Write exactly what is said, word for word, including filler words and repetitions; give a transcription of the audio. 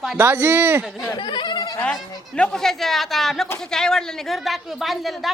दाजी. नकोशाच्या आता नकोशाच्या आई वडिलांनी घर दाखव बांधलेलं.